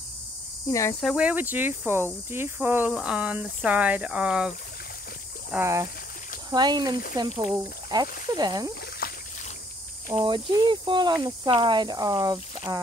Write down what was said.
You know, so where would you fall? Do you fall on the side of plain and simple accident? Or do you fall on the side of